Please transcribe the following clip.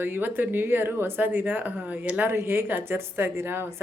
ಇವತ್ತು new year, ಹೊಸ ದಿನ. ಎಲ್ಲರೂ ಹೇಗೆ ಆಚರಿಸ್ತಾ ಇದ್ದೀರಾ ಹೊಸ?